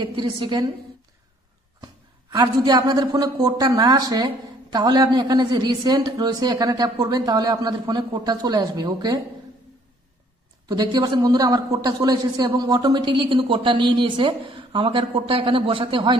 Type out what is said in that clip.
31 second. আর যদি আপনাদের ফোনে কোডটা না আসে তাহলে আপনি এখানে যে রিসেন্ট রয়েছে এখানে ট্যাপ করবেন, তাহলে আপনাদের ফোনে কোডটা চলে আসবে। ওকে, তো দেখতে পাচ্ছেন বন্ধুরা আমার কোডটা চলে এসেছে এবং অটোমেটিকলি কিন্তু কোডটা নিয়ে নিয়েছে, আমাকে আর কোডটা এখানে বসাতে হয়।